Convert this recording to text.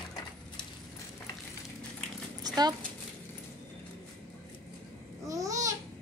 Stop. Ini.